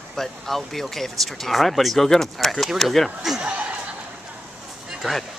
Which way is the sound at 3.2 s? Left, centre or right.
Centre.